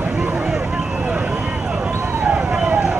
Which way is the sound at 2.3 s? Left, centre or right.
Centre.